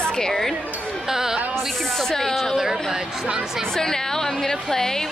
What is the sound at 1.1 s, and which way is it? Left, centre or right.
Speech, centre.